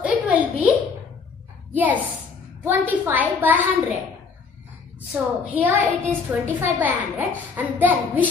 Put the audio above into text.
It will be, yes, 25 by 100. So here it is 25 by 100, and then we